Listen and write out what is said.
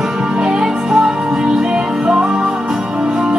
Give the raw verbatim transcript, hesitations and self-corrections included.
It's what we live for.